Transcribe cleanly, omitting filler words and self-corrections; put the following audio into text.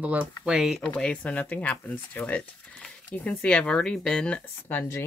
Envelope way away so nothing happens to it. You can see I've already been sponging.